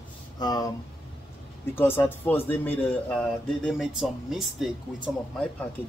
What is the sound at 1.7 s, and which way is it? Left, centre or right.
Speech, centre.